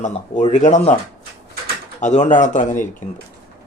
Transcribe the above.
ഒഴുകണം എന്നാണ്. അതുകൊണ്ടാണ് അത്ര അങ്ങനെ ഇരിക്കുന്നത്.